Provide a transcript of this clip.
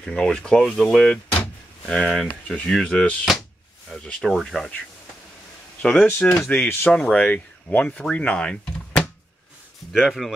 You can always close the lid and just use this as a storage hutch. So this is the Sunrae 139. Definitely